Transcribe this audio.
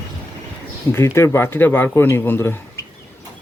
ঘৃতের বাটিটা বার করে নিই বন্ধুরা।